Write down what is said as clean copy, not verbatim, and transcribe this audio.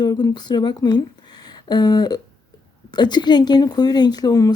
Yorgunum, kusura bakmayın. Açık renk yerine koyu renkli olması.